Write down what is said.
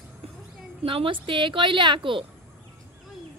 नमस्ते, कहिले आएको?